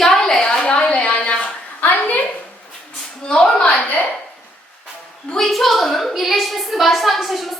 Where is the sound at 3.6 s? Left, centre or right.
Left.